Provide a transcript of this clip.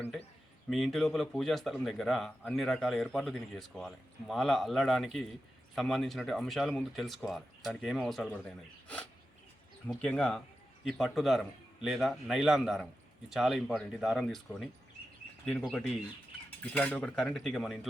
అంటే మీ ఇంటి లోపల పూజా స్థలం దగ్గర అన్ని రకాల ఏర్పాట్లు దీనికి చేసుకోవాలి. మాల అల్లడానికి సంబంధించినటువంటి అంశాలు ముందు తెలుసుకోవాలి, దానికి ఏమేమి అవసరాలు పడతాయి అనేది. ముఖ్యంగా ఈ పట్టు దారం లేదా నైలాన్ దారం, ఇది చాలా ఇంపార్టెంట్. ఈ దారం తీసుకొని దీనికి ఒకటి ఇట్లాంటి ఒకటి కరెంటు తీగ మన ఇంట్లో.